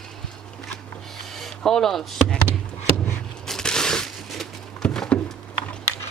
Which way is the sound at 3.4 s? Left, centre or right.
Centre.